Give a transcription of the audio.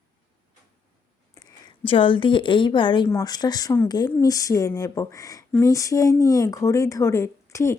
জল দিয়ে এইবার ওই মশলার সঙ্গে মিশিয়ে নেব। মিশিয়ে নিয়ে ঘড়ি ধরে ঠিক।